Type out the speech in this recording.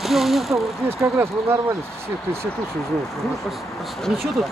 Дело не в том, здесь как раз вы нарвались, все Конституцию знают. Ничего тут.